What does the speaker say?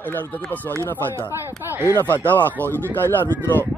El árbitro, ¿qué pasó? Hay una falta. Hay una falta abajo, indica el árbitro.